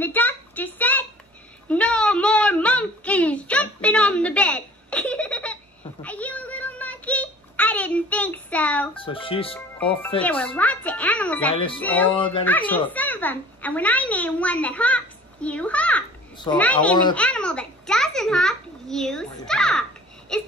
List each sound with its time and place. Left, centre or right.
0.0 s a sound: centre
6.0 s child singing: centre
8.9 s speech: centre
10.2 s music: centre
11.8 s a child's voice: centre
17.1 s a sound: centre